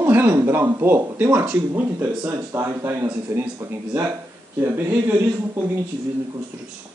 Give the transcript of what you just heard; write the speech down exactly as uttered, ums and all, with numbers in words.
Vamos relembrar um pouco. Tem um artigo muito interessante, tá? Ele está aí nas referências para quem quiser, que é Behaviorismo, Cognitivismo e